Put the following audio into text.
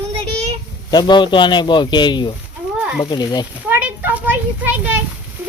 ડુંગળી. દબાવતો નહીં બહુ, કેરીઓ બગડી જાય. થોડીક તો પછી થઈ ગઈ.